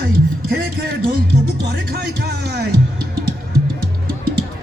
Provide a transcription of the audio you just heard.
খেয়ে খেয়ে ঢোল তবু করে খাই খাই।